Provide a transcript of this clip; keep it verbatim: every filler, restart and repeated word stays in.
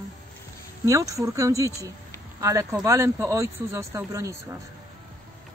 Miał czwórkę dzieci, ale kowalem po ojcu został Bronisław.